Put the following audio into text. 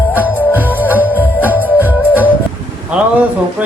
હાલો છોકરો.